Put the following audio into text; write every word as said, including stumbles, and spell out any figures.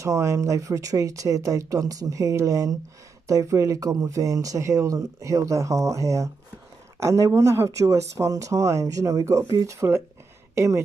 Time, they've retreated, they've done some healing, they've really gone within to heal them, heal their heart here. And they want to have joyous, fun times. You know, we've got a beautiful image.